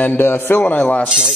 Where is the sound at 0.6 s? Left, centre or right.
Left.